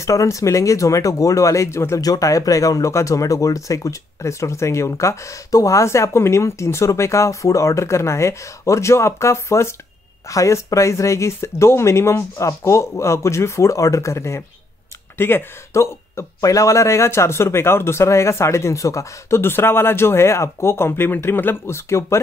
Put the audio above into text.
Restaurants मिलेंगे Zomato gold वाले, मतलब जो टाइप रहेगा उन लोग का, जोमेटो गोल्ड से कुछ रेस्टोरेंट्स रहेंगे उनका, तो वहाँ से आपको मिनिमम 300 रुपये का फूड ऑर्डर करना है। और जो आपका first highest price रहेगी, दो मिनिमम आपको कुछ भी फूड ऑर्डर करने हैं, ठीक है। तो पहला वाला रहेगा 400 रुपये का और दूसरा रहेगा 350 का। तो दूसरा वाला जो है आपको कॉम्प्लीमेंट्री, मतलब उसके ऊपर।